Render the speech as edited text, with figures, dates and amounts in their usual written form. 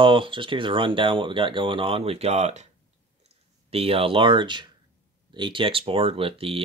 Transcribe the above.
So just give you the rundown what we got going on. We've got the large ATX board with the